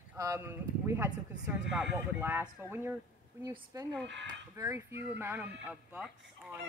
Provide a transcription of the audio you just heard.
We had some concerns about what would last, but when you spend a very few amount of bucks on